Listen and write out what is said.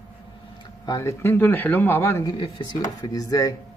فالاتنين دول نحلهم مع بعض نجيب FC و FD. إزاي؟